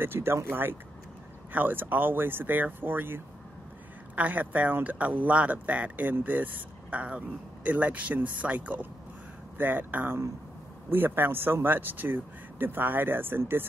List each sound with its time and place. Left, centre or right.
0.0 s speech: right